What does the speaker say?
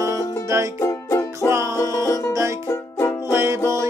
Klondike, Klondike, label.